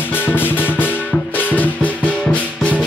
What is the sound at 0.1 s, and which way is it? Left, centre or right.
Music, left.